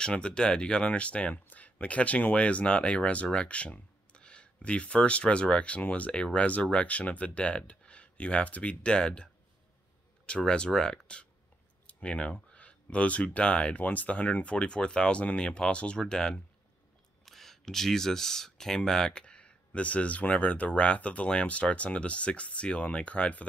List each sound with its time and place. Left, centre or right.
0.0 s speech: centre
14.5 s speech: centre